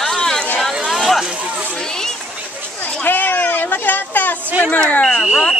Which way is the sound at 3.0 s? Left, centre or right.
Left.